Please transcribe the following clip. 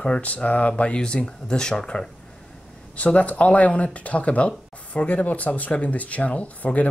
By using this shortcut. So that's all I wanted to talk about. Forget about subscribing this channel. Forget